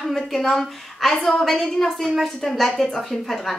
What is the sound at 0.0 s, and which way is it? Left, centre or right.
A woman's voice, centre.